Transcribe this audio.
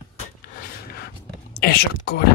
És akkor.